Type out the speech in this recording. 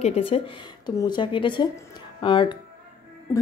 কেটেছে, তো মোচা কেটেছে আর।